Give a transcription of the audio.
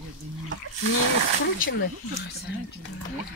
Не скручены?